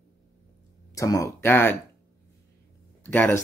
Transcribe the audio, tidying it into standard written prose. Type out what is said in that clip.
Talking about God got us.